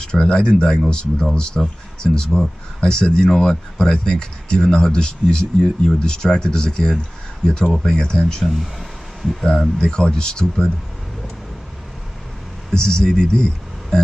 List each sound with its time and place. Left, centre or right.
0.0 s speech: centre
8.5 s a sound: centre
9.4 s speech: centre
12.7 s speech: centre